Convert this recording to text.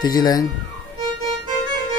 ત્રીજી લાઈન.